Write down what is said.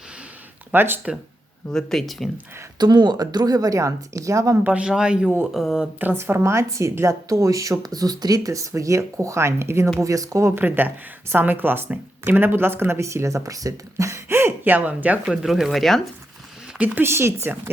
Бачите, летить він. Тому другий варіант. Я вам бажаю трансформації для того, щоб зустріти своє кохання. І він обов'язково прийде. Самий класний. І мене, будь ласка, на весілля запросити. Я вам дякую, другий варіант. Відпишіться.